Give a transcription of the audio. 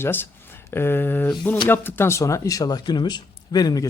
Bunu yaptıktan sonra inşallah günümüz verimli geçer.